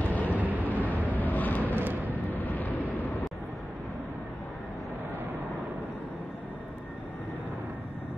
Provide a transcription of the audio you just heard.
(no speech)